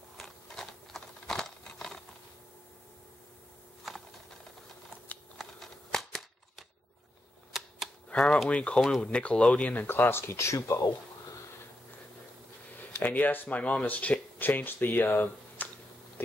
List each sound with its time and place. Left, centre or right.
0.2 s a sound: centre
3.9 s a sound: centre
5.4 s scissors: centre
7.5 s typewriter: centre
8.1 s speech: centre; by 10.9 s left
13.0 s speech: centre